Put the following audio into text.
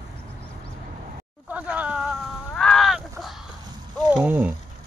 꺼져. 정우.